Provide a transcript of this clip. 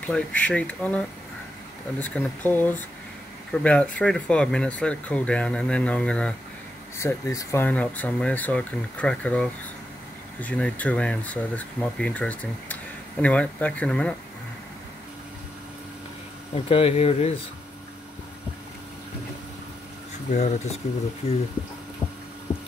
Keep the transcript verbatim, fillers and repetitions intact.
Plate sheet on it. I'm just going to pause for about three to five minutes, let it cool down, and then I'm going to set this phone up somewhere so I can crack it off, because you need two hands, so this might be interesting. Anyway, back in a minute. Okay, here it is. Should be able to just give it a few.